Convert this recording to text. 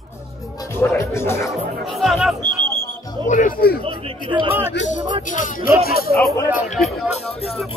No drink. I'll collect.